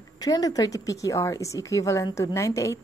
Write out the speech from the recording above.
330 PKR is equivalent to 98.